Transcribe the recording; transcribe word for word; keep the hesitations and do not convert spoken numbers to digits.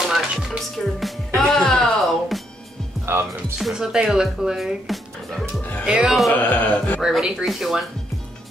Much. I'm scared. Oh. Um, I'm This is what they look like. Ew. We're ready? Three, two, one.